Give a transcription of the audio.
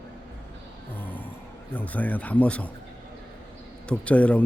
영상에 담아서 독자 여러분.